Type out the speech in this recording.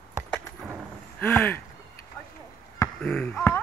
Ja.